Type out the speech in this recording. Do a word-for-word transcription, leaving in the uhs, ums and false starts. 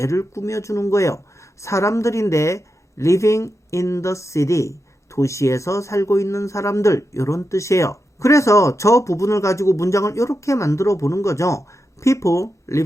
얘를 꾸며주는 거예요. 사람들인데 living in the city, 도시에서 살고 있는 사람들, 이런 뜻이에요. 그래서 저 부분을 가지고 문장을 이렇게 만들어 보는 거죠. People.